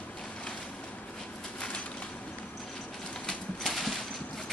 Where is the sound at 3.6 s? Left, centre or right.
Centre.